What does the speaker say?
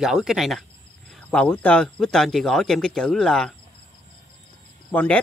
Gõ cái này nè vào Twitter, Twitter anh chị gõ cho em cái chữ là Bondet.